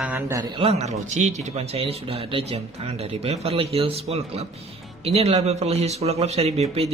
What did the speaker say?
Tangan dari Elang Arloji. Di depan saya ini sudah ada jam tangan dari Beverly Hills Polo Club. Ini adalah Beverly Hills Polo Club seri BP.